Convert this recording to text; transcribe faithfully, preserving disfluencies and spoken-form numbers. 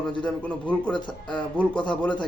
যদি আমি কোনো ভুল করে ভুল কথা বলে থাকি।